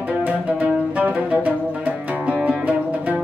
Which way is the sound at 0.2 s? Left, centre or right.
Right.